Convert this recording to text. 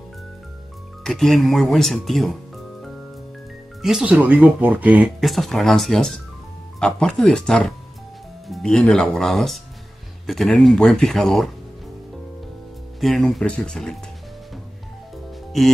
que tienen muy buen sentido. Y esto se lo digo porque estas fragancias, aparte de estar bien elaboradas, de tener un buen fijador, tienen un precio excelente. Y